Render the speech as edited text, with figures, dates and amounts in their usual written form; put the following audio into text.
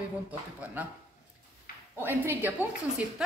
Vi vondt oppi panna. Og en triggerpunkt som sitter.